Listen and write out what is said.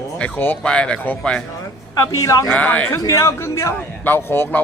ใส่โค้กไปใส่โค้กไป เอาพี่ลองดูก่อนครึ่งเดียวครึ่งเดียว เราโค้กเรา